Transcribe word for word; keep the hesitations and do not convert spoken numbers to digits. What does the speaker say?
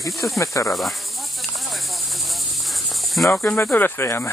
Kitsas metsarada. No küll me ta üles leiame.